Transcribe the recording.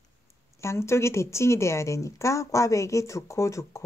양쪽이 대칭이 돼야 되니까 꽈배기 두 코 두 코.